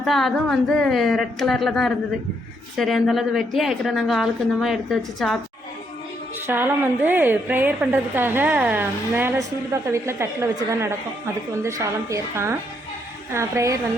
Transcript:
அதுவும் வந்து ரெட் கலரில் தான் இருந்தது. சரி, அந்த அளவு வெட்டி அதுக்கிற நாங்கள் ஆளுக்கு கொஞ்சமாக எடுத்து வச்சு சாப்பிட்டு. ஷாலம் வந்து ப்ரேயர் பண்ணுறதுக்காக மேலே சீல்பாக்க வீட்டில் தட்டில் வச்சு தான் நடக்கும். அதுக்கு வந்து ஷாலம் போயிருக்கான். ப்ரேயர் வந்து.